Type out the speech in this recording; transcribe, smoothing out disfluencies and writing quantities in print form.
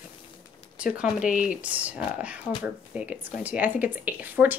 to accommodate however big it's going to be. I think it's 14